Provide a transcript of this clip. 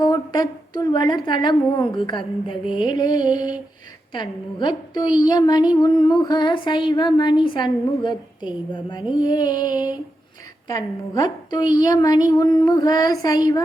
கோட்டத்துள் வளர்தலமோங்கு கந்தவேலே. தன்முகத்துய்ய மணி உன்முக சைவமணி சண்முகத் தெய்வமணியே. தன்முகத்துய்ய மணி உன்முக சைவ.